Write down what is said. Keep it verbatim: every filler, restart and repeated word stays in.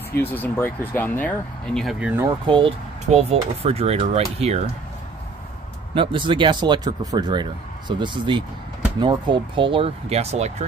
Fuses and breakers down there, and you have your Norcold twelve volt refrigerator right here. Nope, this is a gas electric refrigerator. So this is the Norcold Polar gas electric.